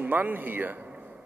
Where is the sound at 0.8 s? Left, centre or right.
Right.